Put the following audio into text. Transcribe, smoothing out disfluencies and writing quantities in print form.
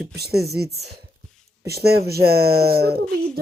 Пішли звідси. Пішли вже. Пішли.